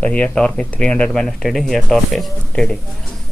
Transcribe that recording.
So here torque is 300 minus TD, here torque is TD.